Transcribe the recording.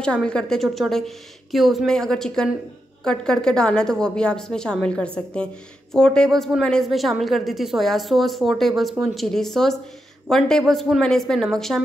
शामिल करते हैं छोटे छोटे क्यूब्स में। अगर चिकन कट करके डालना है तो वो भी आप इसमें शामिल कर सकते हैं। 4 टेबल स्पून मैंने इसमें शामिल कर दी थी soya sauce, 4 tablespoon chilli sauce, 1 tablespoon मैंने इसमें नमक शामिल।